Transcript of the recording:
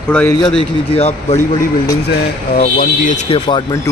थोड़ा एरिया देख लीजिए आप, बड़ी बड़ी बिल्डिंग्स हैं, 1 BHK apartment, 2।